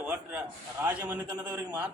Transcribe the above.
ಒಟ್ಟು ರಾಜ ಮನೆತನದವ್ರಿಗೆ ಮಾತ್ರ.